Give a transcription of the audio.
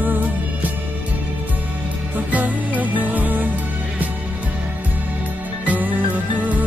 (no speech)